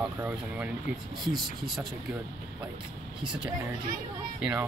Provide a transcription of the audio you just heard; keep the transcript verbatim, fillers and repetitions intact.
Crows, and when he's he's such a good, like, he's such an energy, you know.